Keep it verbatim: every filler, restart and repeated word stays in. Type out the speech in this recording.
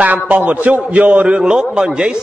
តាមប៉ុស្តិ៍វិទ្យុយករឿងលោកមកនិយាយ។